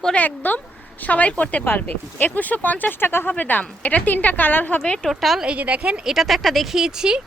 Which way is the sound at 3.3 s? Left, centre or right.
Left.